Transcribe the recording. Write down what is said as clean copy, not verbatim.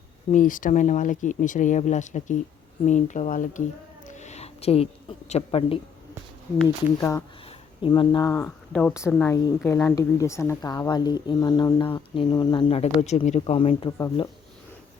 మీ ఇష్టమైన వాళ్ళకి, మీ శ్రేయోభిలాషులకి, మీ ఇంట్లో వాళ్ళకి చెప్పండి. మీకు ఇంకా ఏమన్నా డౌట్స్ ఉన్నాయి, ఇంకా ఎలాంటి వీడియోస్ అన్నా కావాలి, ఏమన్నా ఉన్నా నన్ను అడగొచ్చు మీరు కామెంట్ రూపంలో.